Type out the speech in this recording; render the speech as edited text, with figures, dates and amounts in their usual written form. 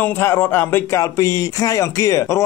ងសហរដ្ឋអាមេរិកកាលពីថ្ងៃអង្គារ។